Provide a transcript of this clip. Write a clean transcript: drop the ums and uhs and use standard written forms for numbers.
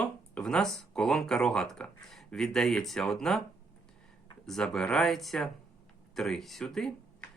В нас колонка рогатка. Віддається одна, забирається 3 сюди.